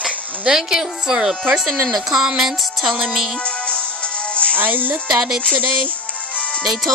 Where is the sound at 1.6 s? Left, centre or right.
Centre.